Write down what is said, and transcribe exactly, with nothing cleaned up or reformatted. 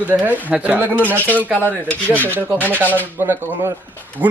আচ্ছা। দেখাই, এগুলো কিন্তু ন্যাচারাল কালার এটা, ঠিক আছে? এটার কখনো কালার উঠবে না, কখনো।